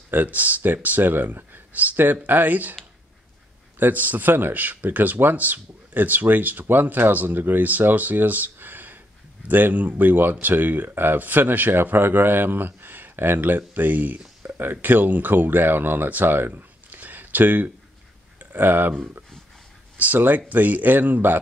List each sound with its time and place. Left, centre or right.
0.1 s speech: right
3.8 s speech: right
20.0 s speech: right